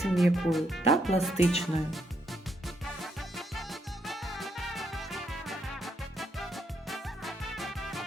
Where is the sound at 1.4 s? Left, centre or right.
Left.